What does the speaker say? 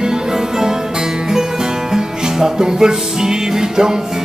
Está tão vazio e tão